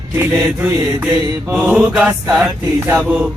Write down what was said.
ঢিলে ধুয়ে দে, বহু গাছ কাটতে যাব।